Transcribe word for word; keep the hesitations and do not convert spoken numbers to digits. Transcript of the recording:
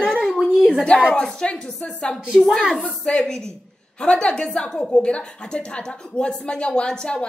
Bimunyiiza. Deborah was trying to say something. She was. Simusa ebiri. Abadde agezaako okwogera, ate taata wasimanya wankyawa.